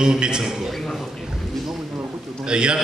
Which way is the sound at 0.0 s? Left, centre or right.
Centre.